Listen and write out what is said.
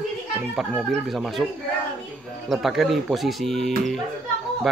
4 mobil bisa masuk. Letaknya di posisi.